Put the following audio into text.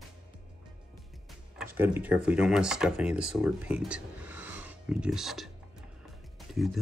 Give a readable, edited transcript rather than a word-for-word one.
Just gotta be careful, you don't want to scuff any of the silver paint. Let me just do